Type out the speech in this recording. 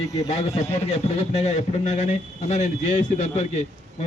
బాగా సపోర్ట్గా ఎప్పుడు చెప్పినా ఎప్పుడున్నా కానీ అన్న నేను జేఏసీ దాంట్లో.